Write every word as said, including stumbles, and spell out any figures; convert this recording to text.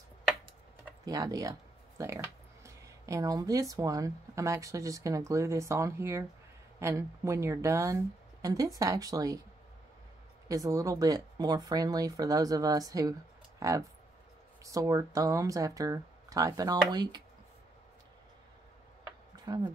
The idea there. And on this one, I'm actually just gonna glue this on here. And when you're done, and this actually is a little bit more friendly for those of us who have sore thumbs after typing all week. I'm trying to